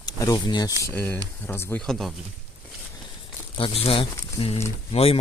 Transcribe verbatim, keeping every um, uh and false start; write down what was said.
Również y, rozwój hodowli. Także mm, moim